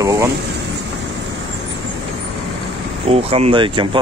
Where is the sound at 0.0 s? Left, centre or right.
Centre.